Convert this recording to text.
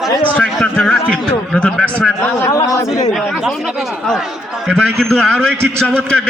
Strike প্রান্তে রাকিব, নতুন batsman. এবারে কিন্তু আরো একটি চমৎকার।